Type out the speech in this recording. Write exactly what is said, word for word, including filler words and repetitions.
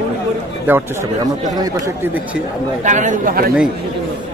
দেওয়ার চেষ্টা করি। আমরা প্রথমে এই পাশে একটি দেখছি, আমরা নেই।